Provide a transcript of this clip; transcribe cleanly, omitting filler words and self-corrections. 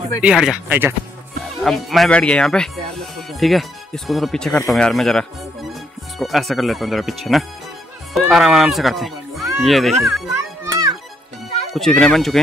ये हट जा, जा। अब मैं बैठ गया यहाँ पे, ठीक है। इसको थोड़ा पीछे करता हूँ यार मैं ज़रा, इसको ऐसा कर लेता हूँ ज़रा पीछे ना, तो आराम आराम से करते हैं। ये देखिए कुछ इतने बन चुके हैं।